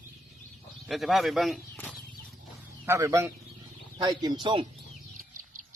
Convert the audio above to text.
เดี๋ยวจะพาไปเบิ้ง พาไปเบิ้ง ไผ่กิมซุง